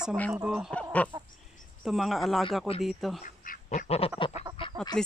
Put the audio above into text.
Sa munggo. Ito mga alaga ko dito. At least.